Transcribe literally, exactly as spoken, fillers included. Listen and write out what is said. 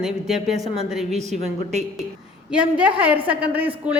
വിദ്യാഭ്യാസ മന്ത്രി V Sivankutty. M J higher secondary സ്കൂളിൽ.